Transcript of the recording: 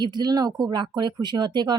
Gift দিলে না ও খুব রাগ করে খুশি হতে, কারণ।